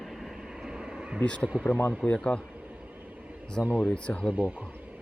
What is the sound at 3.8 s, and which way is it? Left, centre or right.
Speech, centre.